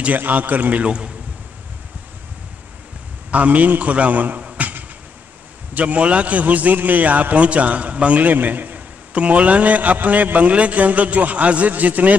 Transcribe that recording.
मुझे आकर मिलो। आमीन खुदावंद। जब मौला के हुजूर में यहाँ पहुँचा बंगले में, तो मौला ने अपने बंगले के अंदर जो हाजिर जितने।